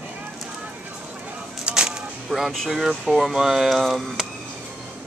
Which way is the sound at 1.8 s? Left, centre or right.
Centre.